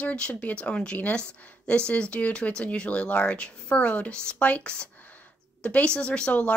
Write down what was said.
Should be its own genus. This is due to its unusually large furrowed spikes. The bases are so large.